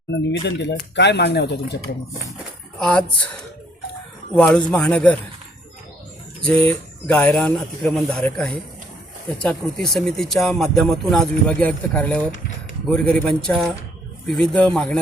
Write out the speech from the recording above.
निवेदन दिलं, काय मागण्या होत्या तुमच्या प्रमुख? आज वाळूज महानगर जे गायरान अतिक्रमणधारक आहे, त्याच्या कृती समितीच्या माध्यमातून आज विभागीय आयुक्त कार्यालयावर गोरगरिबांच्या विविध मागण्या.